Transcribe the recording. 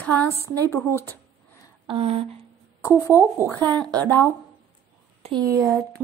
Khang's neighborhood? Khu phố của Khang ở đâu? Thì.